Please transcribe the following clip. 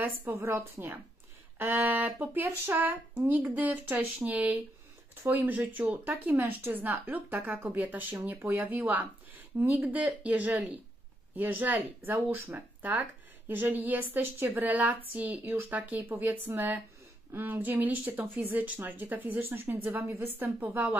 Bezpowrotnie. Po pierwsze, nigdy wcześniej w Twoim życiu taki mężczyzna lub taka kobieta się nie pojawiła. Nigdy, jeżeli, załóżmy, tak? Jeżeli jesteście w relacji już takiej, powiedzmy, gdzie mieliście tą fizyczność, gdzie ta fizyczność między Wami występowała,